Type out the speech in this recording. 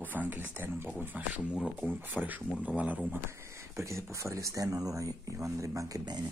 Può fare anche l'esterno un po' come fa Shomurodov, come può fare Shomurodov alla Roma, perché se può fare l'esterno allora gli andrebbe anche bene.